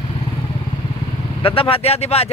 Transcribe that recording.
Tetap hati-hati, Pak.